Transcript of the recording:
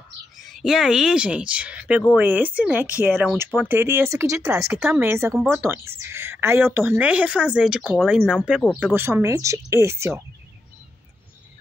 E aí, gente, pegou esse, né, que era um de ponteira, e esse aqui de trás, que também está com botões. Aí eu tornei refazer de cola e não pegou. Pegou somente esse, ó.